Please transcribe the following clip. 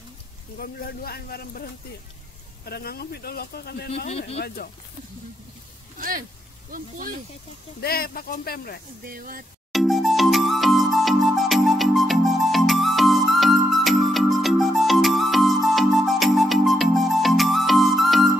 Nggomi doho dua aina wara berhenti. Ra ngango hido loko kalian mau ya, Wajo. Mpoi. De, pa kompem re. Dewa.